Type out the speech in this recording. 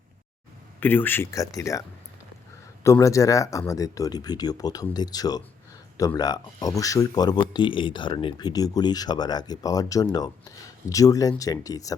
প্রিয় শিক্ষার্থীরা, তোমরা যারা আমাদের তৈরি ভিডিও প্রথম দেখছো, তোমরা অবশ্যই পরবর্তী এই ধরনের ভিডিওগুলি সবার আগে পাওয়ার জন্য জিওল্যান্ড চ্যানেলটি।